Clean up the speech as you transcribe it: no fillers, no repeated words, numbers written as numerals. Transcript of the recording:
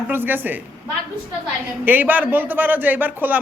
বাড্ডুস গেছে। বাড্ডুসটা যায় না। এইবার বলতে পারো যে এইবার খোলা।